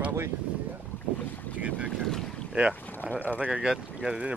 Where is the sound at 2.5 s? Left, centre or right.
Centre.